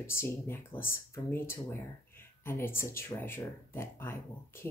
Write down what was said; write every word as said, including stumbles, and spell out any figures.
Seed necklace for me to wear, and it's a treasure that I will keep.